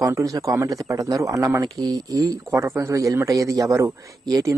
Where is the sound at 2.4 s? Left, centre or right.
Right.